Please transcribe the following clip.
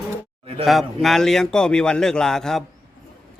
ครับ งานเลี้ยงก็มีวันเลิกลาครับ